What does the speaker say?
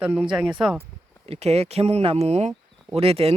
농장에서 이렇게 개목나무 오래된.